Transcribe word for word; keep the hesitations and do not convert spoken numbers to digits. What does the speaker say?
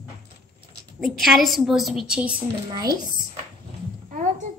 The cat is supposed to be chasing the mice. I want to.